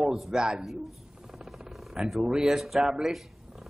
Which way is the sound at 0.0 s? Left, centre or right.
Centre.